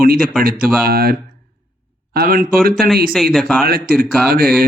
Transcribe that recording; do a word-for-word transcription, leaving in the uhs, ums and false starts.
புனிதப்படுத்துவார். அவன் பொருத்தனை செய்த காலத்திற்காக.